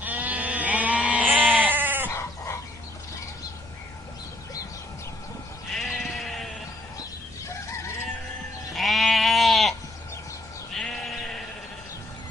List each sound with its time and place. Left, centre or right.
0.0 s sheep: right
5.8 s bleat: centre
8.7 s goat: centre
10.7 s sheep: centre